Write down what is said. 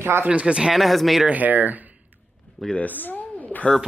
Catherine's because Hannah has made her hair. Look at this. No. Purple.